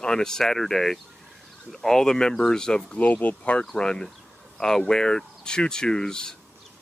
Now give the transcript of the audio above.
On a Saturday, all the members of Global Parkrun wear tutus.